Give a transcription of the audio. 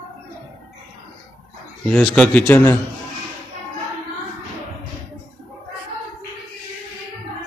ये इसका किचन है।